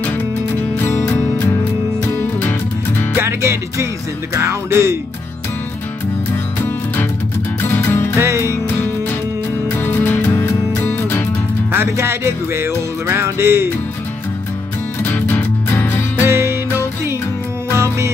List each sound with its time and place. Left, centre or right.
0.8 s music: left
3.2 s music: right
7.6 s music: left
8.2 s music: right
9.8 s music: left
10.8 s music: left
11.7 s music: right
15.0 s music: left
16.3 s music: right
17.7 s music: right